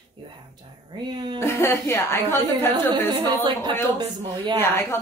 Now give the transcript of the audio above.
You have diarrhea. Yeah, I call it the Pepto-Bismol. It's like Pepto-Bismol, yeah. Yeah, I call it